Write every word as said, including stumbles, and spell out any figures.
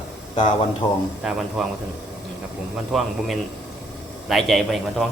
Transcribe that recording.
ตาวันทอง ตาวันทองว่าซั่นอืมครับผมวันทองบ่แม่น หลายใจบ่นี่วันทอง